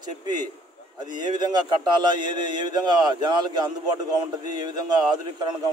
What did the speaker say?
చెప్పి అది ఏ విధంగా కట్టాలా, ఏ విధంగా జనాలకి అందుబాటుగా ఉంటుంది, ఏ విధంగా ఆధునీకరణగా.